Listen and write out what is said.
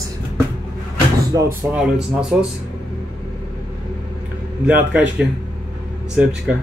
Сюда вот устанавливается насос для откачки септика.